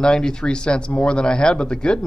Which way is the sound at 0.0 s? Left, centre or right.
Centre.